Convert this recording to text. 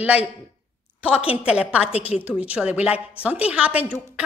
Like talking telepathically to each other. We like, something happened, you